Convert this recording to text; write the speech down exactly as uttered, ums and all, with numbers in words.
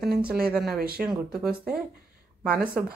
ప్రయత్నించలేదన్న విషయం గుర్తుకొస్తే మనసు.